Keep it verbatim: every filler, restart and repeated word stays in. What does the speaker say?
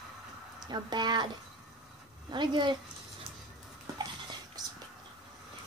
Now bad. Not a good. Bad.